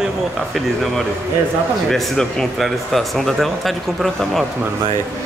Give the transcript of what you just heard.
Ia voltar feliz, né, Maurício? Exatamente. Se tivesse sido ao contrário da situação, dá até vontade de comprar outra moto, mano, mas...